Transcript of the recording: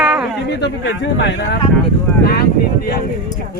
ที่นี่ต้องไปเปลี่ยนชื่อใหม่นะครับ ตามติดเตียง